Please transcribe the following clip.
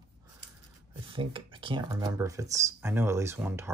I think, I can't remember if it's, I know at least one